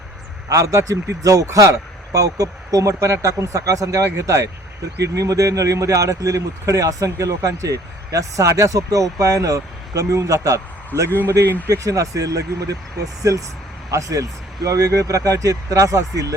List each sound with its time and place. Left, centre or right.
0.4 s speech: right